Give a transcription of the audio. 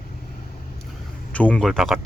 좋은 걸 다 갖다.